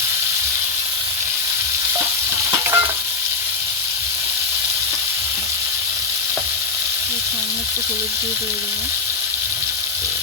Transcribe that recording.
সামান্য একটু হলুদ দিয়ে দিয়ে দেবো।